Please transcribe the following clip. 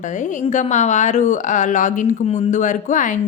ఇంకా మా వారు లాగిన్కి ముందు వరకు ఆయన.